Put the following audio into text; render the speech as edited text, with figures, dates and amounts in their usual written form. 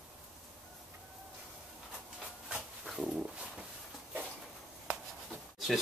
Cool. It's just